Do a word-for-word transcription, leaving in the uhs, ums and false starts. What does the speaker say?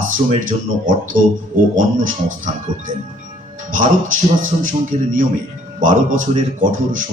আশ্রমের জন্য অর্থ ও অন্ন সংস্থান করতেন। ভারত সেবাশ্রম সংঘের নিয়মে বারো বছরের কঠোর।